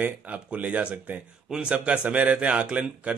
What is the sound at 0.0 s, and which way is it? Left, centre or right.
Speech, right.